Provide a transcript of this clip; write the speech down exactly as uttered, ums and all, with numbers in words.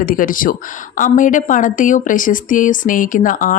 പ്രതികരിച്ചു. അമ്മയുടെ പണത്തെയോ പ്രശസ്തിയെയോ സ്നേഹിക്കുന്ന.